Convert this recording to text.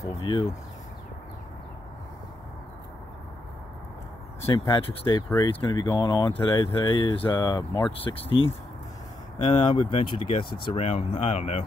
View. St. Patrick's Day Parade is going to be going on today. Today is March 16th, and I would venture to guess it's around, I don't know,